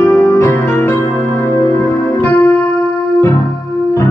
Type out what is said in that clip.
(no speech)